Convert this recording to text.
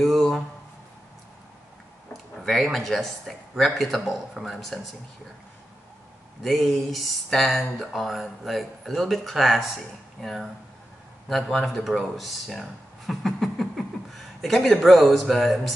Very majestic, reputable from what I'm sensing here. They stand on like a little bit classy, you know, not one of the bros, you know. They can be the bros, but I'm